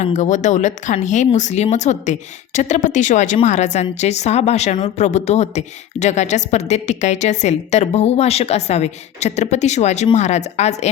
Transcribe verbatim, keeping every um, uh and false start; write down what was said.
व दौलतखान हे मुस्लिमच होते. छत्रपती शिवाजी महाराजांचे सहा भाषांवर प्रभुत्व होते. जगाच्या स्पर्धेत टिकायचे असेल तर बहुभाषक असावे. छत्रपती शिवाजी महाराज आज.